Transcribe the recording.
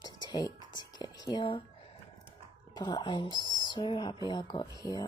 to take to get here, but I'm so happy I got here.